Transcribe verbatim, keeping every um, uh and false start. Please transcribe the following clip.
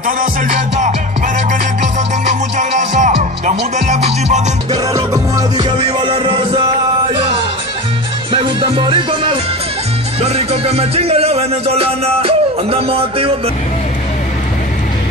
Toda servieta, pero es que en el closet tengo mucha grasa. La muda en la Gucci pa' dentro, guerrero como Eddie, que viva la raza, yeah. Me gustan boricua, me gustan lo rico que me chinga la venezolana. Andamos activos.